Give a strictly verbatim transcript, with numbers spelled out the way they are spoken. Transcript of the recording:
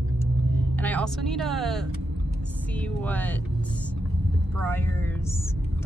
And I also need to see what Briar's